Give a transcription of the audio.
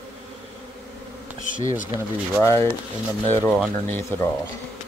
She is going to be right in the middle underneath it all.